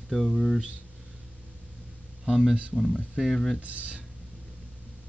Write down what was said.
Leftovers. Hummus, one of my favorites.